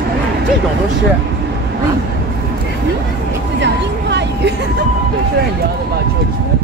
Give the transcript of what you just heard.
这种都是。这叫樱花鱼。对，虽然一样的吧，就。